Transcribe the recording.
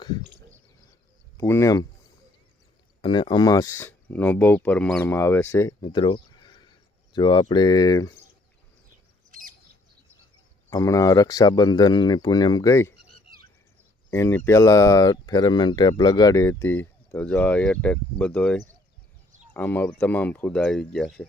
પૂનમ અને અમાસનો બહુ પ્રમાણમાં આવે છે મિત્રો. જો આપણે હમણાં રક્ષાબંધનની પૂનમ ગઈ, એની પહેલાં ફેરોમોન ટ્રેપ લગાડી હતી, તો જો આ એટેક બધોય આમાં તમામ ફૂદા આવી ગયા છે.